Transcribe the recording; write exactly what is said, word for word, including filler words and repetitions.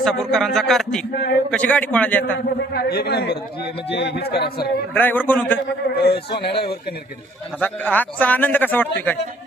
सापूरकरांचा कार्तिक. कशी गाडी पळाली आता? एक नंबर, म्हणजे हीच करा सारखं. ड्रायव्हर कोण होतं? सोन्या ड्रायव्हर कनेरखेड. आता आजचा आनंद कसा वाटतोय काय?